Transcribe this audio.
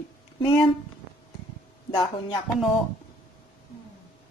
Mint. Dahon niya kuno.